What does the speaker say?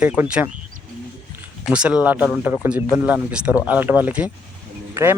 కొంచెం ముసలి ఆటలు ఉంటారు, కొంచెం ఇబ్బందులు అనిపిస్తారు. అలాంటి వాళ్ళకి. ప్రేమ.